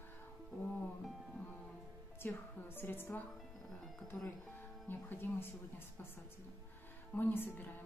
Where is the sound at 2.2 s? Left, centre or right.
Left.